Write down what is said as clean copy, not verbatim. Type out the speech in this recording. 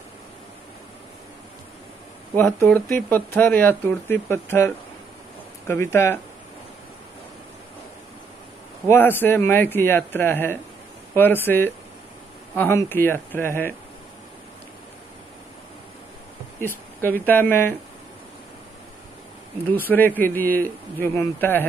वह तोड़ती पत्थर या टूटती पत्थर कविता वह से मैं की यात्रा है, पर से अहम की यात्रा है। इस कविता में दूसरे के लिए जो ममता है।